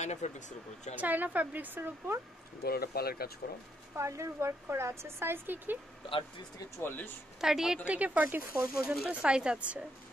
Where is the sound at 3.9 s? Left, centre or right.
Right.